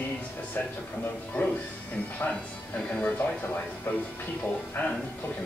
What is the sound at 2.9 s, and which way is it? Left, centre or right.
Speech, left.